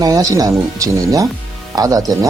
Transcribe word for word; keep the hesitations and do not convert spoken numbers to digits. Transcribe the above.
နိုင်ရရှိနိုင်မှုအခြေအနေများအားသာချက်များ။